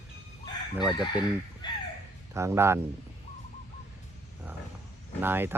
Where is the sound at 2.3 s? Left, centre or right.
Centre.